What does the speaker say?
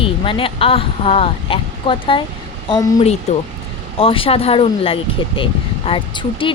মানে আহা, এক কথায় অমৃত, অসাধারণ লাগে খেতে। আর ছুটির।